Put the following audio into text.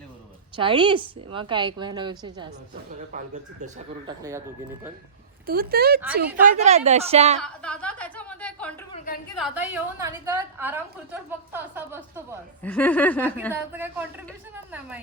40? मग काय, एक महिन्यापेक्षा जास्त. सगळ्या पालघरची दशा करून टाकल्या या दोघींनी पण. तू तर चुपच राहा दशा. दादा त्याच्यामध्ये कॉन्ट्रीब्युट, कारण की दादा येऊन आणि तर आराम खुर्चीवर फक्त असा बसतो बस. बाकी दादाचं काही कॉन्ट्रीब्युशनच नाही.